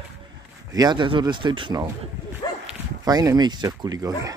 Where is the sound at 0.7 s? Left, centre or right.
Right.